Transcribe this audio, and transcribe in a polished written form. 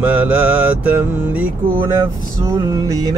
لا تملك نفس.